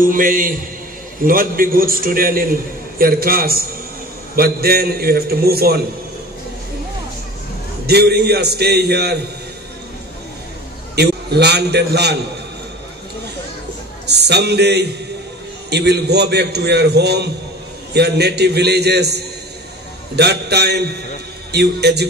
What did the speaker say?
You may not be good student in your class, but then you have to move on. During your stay here, you learn and learn. Someday you will go back to your home, your native villages. That time you educate.